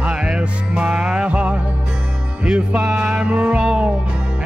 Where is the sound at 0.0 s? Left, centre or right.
Right.